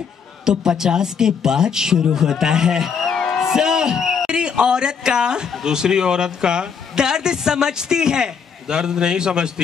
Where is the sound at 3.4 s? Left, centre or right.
Centre.